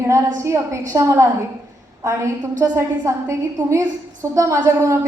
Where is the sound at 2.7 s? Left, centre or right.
Right.